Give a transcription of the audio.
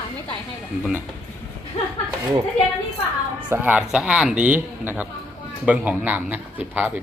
ไม่จ่ายให้หรอก พุ่นน่ะ โอ้ เทียนอันนี้เปล่า สะอาดสะอ้านดีนะครับ เบิ่งห้องน้ำนะสิพาไป